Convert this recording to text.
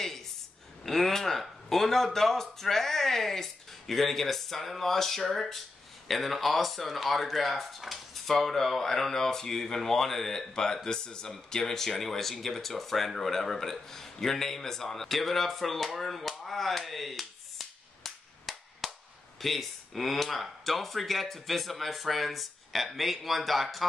Uno, dos, tres. You're gonna get a son-in-law shirt and then also an autographed photo. I don't know if you even wanted it, but this is, I'm giving it to you anyways. You can give it to a friend or whatever, but your name is on it. Give it up for Lauren Wise. Peace. Mwah. Don't forget to visit my friends at mate1.com.